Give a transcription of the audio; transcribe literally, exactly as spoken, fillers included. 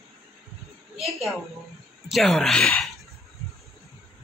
ये क्या हो रहा है? क्या हो रहा है?